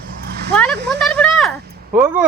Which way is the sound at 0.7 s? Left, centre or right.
Right.